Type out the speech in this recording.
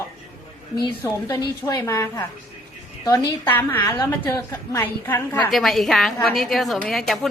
มีโสมตัวนี้ช่วยมาค่ะ ตอนนี้ตามหาแล้วมาเจอใหม่อีกครั้งค่ะ มาเจอใหม่อีกครั้ง วันนี้เจอโสมอีกครั้งจะพูด